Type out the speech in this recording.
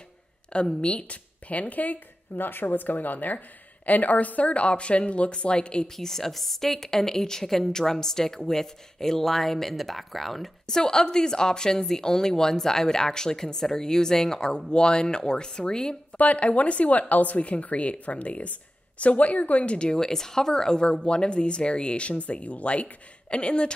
a meat pancake. I'm not sure what's going on there. And our third option looks like a piece of steak and a chicken drumstick with a lime in the background. So of these options, the only ones that I would actually consider using are 1 or 3, but I want to see what else we can create from these. So what you're going to do is hover over one of these variations that you like, and in the